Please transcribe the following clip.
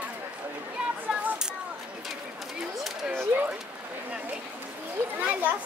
Ja, blau, blau. Nein, lass.